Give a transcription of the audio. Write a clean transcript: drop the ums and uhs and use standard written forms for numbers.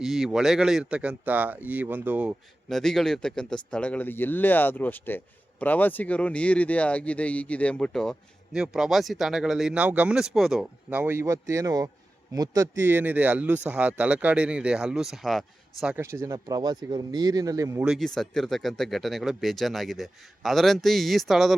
ಈ ಹೊಳೆಗಳು ಇರ್ತಕ್ಕಂಥ, ಈ ಒಂದು ನದಿಗಳಿರ್ತಕ್ಕಂಥ ಸ್ಥಳಗಳಲ್ಲಿ ಎಲ್ಲೇ ಆದರೂ ಅಷ್ಟೇ, ಪ್ರವಾಸಿಗರು ನೀರಿದೆ, ಆಗಿದೆ, ಹೀಗಿದೆ ಅಂದ್ಬಿಟ್ಟು ನೀವು ಪ್ರವಾಸಿ ತಾಣಗಳಲ್ಲಿ ನಾವು ಗಮನಿಸ್ಬೋದು. ನಾವು ಇವತ್ತೇನು ಮುತ್ತತ್ತಿ ಏನಿದೆ ಅಲ್ಲೂ ಸಹ, ತಲಕಾಡೇನಿದೆ ಅಲ್ಲೂ ಸಹ ಸಾಕಷ್ಟು ಜನ ಪ್ರವಾಸಿಗರು ನೀರಿನಲ್ಲಿ ಮುಳುಗಿ ಸತ್ತಿರ್ತಕ್ಕಂಥ ಘಟನೆಗಳು ಬೇಜಾನಾಗಿದೆ. ಅದರಂತೆ ಈ ಸ್ಥಳದಲ್ಲೂ.